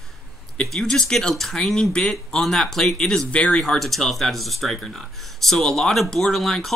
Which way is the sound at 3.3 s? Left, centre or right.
Left.